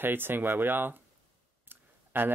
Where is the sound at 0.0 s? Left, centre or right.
Right.